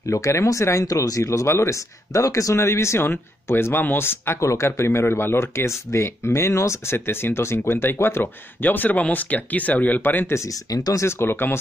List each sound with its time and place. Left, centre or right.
0.1 s speech: left
3.5 s speech: left
4.4 s speech: left
4.6 s speech: left
10.2 s speech: left